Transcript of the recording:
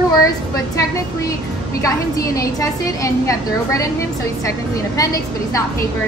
Horse, but technically we got him DNA tested and he had thoroughbred in him, so he's technically an appendix, but he's not papered.